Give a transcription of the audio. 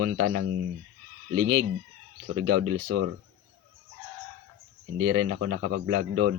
Pumunta ng Lingig, Surigao del Sur. Hindi rin ako nakapag-vlog doon.